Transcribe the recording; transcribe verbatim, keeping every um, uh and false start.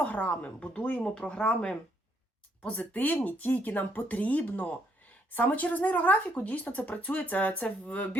Програми, будуємо програми позитивні, ті, які нам потрібно. Саме через нейрографіку дійсно це працює, це, це в.